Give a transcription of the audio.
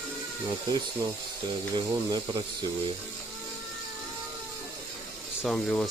Натиснув, все, двигун не працює. Сам.